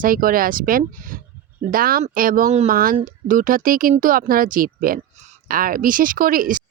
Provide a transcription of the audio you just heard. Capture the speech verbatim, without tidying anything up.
করে আসবেন। দাম এবং মান দুটাতেই কিন্তু আপনারা জিতবেন। আর বিশেষ করে।